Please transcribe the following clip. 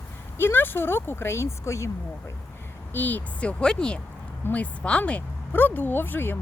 І наш урок української мови. І сьогодні ми з вами продовжуємо.